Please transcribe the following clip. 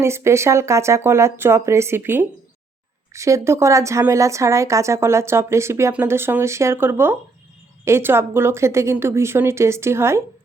Special কাঁচা কলার chop recipe. সেদ্ধ করার ঝামেলা ছাড়াই কাঁচা কলার চপ রেসিপি আপনাদের সঙ্গে শেয়ার করব। এই চপগুলো খেতে কিন্তু ভীষণই টেস্টি হয়।